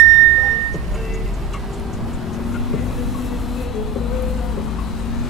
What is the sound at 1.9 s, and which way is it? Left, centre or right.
Vehicle, left.